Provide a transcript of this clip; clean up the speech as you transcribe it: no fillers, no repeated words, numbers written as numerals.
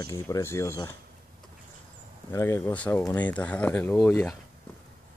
Aquí preciosa. Mira qué cosa bonita, aleluya.